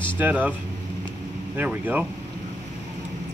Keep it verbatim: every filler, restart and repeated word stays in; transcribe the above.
Instead of, there we go.